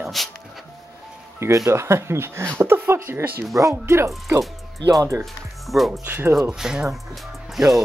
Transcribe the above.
You good, dog? What the fuck's your issue, bro? Get out. Go. Yonder. Bro, chill, fam. Yo.